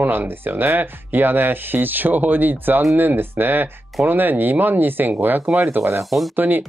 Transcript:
なんですよね。いやね、非常に残念ですね。このね、22,500マイルとかね、本当に。